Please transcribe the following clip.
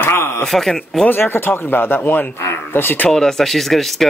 Fucking, what was Erica talking about? That one that she told us that she's just gonna.